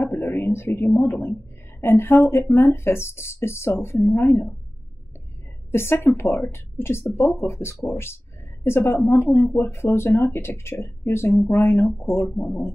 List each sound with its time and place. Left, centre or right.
0.0 s a sound: left
1.8 s speech: left
5.7 s speech: left